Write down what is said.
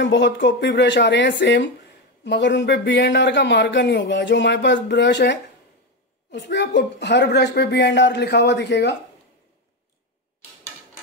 बहुत copy brush आ रहे हैं सेम, मगर उन पे B&R का मार्का नहीं होगा। जो हमारे पास ब्रश है उस पर आपको हर ब्रश पे B&R लिखा हुआ दिखेगा।